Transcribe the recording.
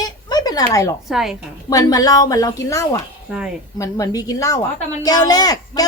ไม่เป็นอะไรหรอก ใช่ค่ะ เหมือนเรากินเหล้าอ่ะ ใช่ เหมือนบีกินเหล้าอ่ะ อ๋อแต่มัน แก้วแรกแก้ว